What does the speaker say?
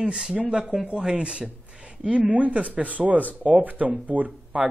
Da concorrência. E muitas pessoas optam por pagar.